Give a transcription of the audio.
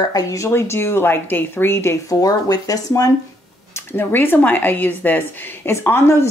I usually do like day 3, day 4 with this one. And the reason why I use this is on those